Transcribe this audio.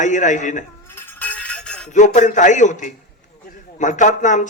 आई राहिली नाही. जोपर्यंत आई होती, म्हणतात ना आमच्या.